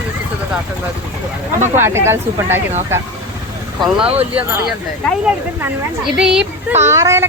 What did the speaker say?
നമുക്ക് ആട്ടുകാൽ സൂപ്പ് ഉണ്ടാക്കി നോക്കാം. കൊള്ളാവോ ഇല്ലയോന്ന് അറിയണ്ടേ? ഇത് ഈ പാറയിലെ.